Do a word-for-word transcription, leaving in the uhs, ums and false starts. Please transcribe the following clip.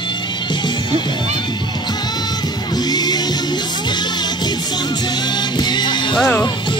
Whoa.